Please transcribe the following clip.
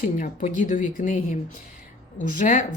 По дідовій книгі вже.